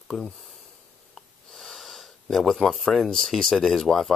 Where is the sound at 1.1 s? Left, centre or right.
Centre.